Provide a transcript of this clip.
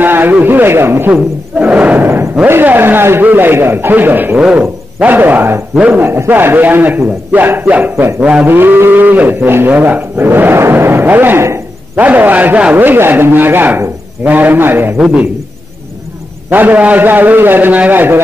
အခုရှုလိုက်တော့မချုပ်ဘူး။ဝိဇ္ဇာတဏှာရှုလိုက်တော့ချုပ်တော့ကိုသတ္တဝါလုံးမဲ့အစတရားနှစ်ခုကပြတ်ပြောက်ထွက်သွားပြီလို့ဆိုရင်ယောဂ။ဒါပြန်သတ္တဝါအစဝိဇ္ဇာတဏှာကကိုဒကာဓမ္မတွေကဘုဒ္ဓသတ္တဝါအစဝိဇ္ဇာတဏှာကဆို